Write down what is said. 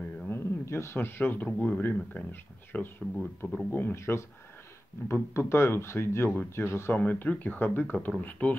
Ну, единственное, сейчас другое время, конечно. Сейчас все будет по-другому. Сейчас пытаются и делают те же самые трюки, ходы, которым 100,